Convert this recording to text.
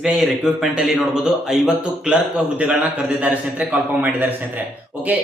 Recruitment ಅಲ್ಲಿ ನೋಡಬಹುದು, 50 clerk ಹುದ್ದೆಗಳನ್ನ ಕರೆದಿದ್ದಾರೆ ಸ್ನೇಹಿತರೆ, ಕಾಲ್ಫಾರ್ಮ್ ಮಾಡಿದ್ದಾರೆ ಸ್ನೇಹಿತರೆ. ಓಕೆ.